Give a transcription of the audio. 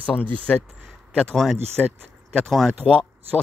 77 97 83.